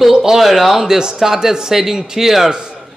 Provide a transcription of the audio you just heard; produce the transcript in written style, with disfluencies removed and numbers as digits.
All around, they started shedding tears.